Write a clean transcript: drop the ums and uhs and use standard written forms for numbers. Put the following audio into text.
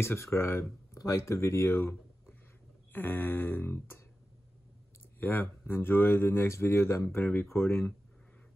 Subscribe, like the video, and yeah, enjoy the next video that I'm gonna be recording.